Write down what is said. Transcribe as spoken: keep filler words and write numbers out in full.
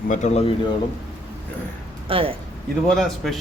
മറ്റുള്ള വീഡിയോകളും അതെ. ഇതുപോലെ സ്പെഷ്യൽ.